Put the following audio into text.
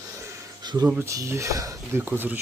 Що робить її дико зручною.